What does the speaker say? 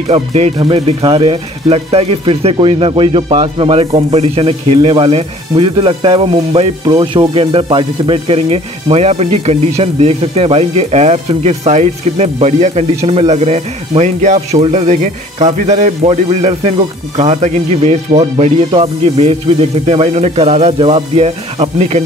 Update हमें दिखा रहे हैं। लगता है कि फिर से कोई ना कोई जो पास में हमारे कंपटीशन है खेलने वाले हैं। मुझे तो लगता है वो मुंबई प्रो शो के अंदर पार्टिसिपेट करेंगे। वहीं आप इनकी कंडीशन देख सकते हैं भाई, इनके एप्स, इनके साइड्स कितने बढ़िया कंडीशन में लग रहे हैं। वहीं इनके आप शोल्डर देखें, काफ़ी सारे बॉडी बिल्डर्स ने इनको कहा था कि इनकी वेस्ट बहुत बड़ी है, तो आप इनकी वेस्ट भी देख सकते हैं। भाई इन्होंने करारा जवाब दिया है अपनी।